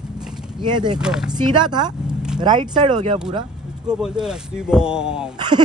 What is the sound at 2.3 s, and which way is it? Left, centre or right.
Speech, centre.